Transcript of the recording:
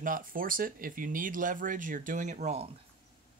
Not force it. If you need leverage, you're doing it wrong.